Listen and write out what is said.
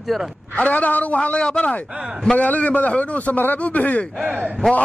Jira. Aryaadhaha anugu waxaan la yaabanahay magaaladii madaxweynuhu Samareeb u bixiyey oo.